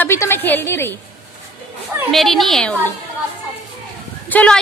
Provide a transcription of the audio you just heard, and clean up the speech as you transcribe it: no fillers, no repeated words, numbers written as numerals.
अभी तो मैं खेल नहीं रही, मेरी नहीं है होली। चलो।